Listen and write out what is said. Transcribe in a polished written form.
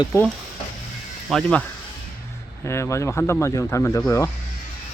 있고 마지막 한 단만 지금 달면 되고요.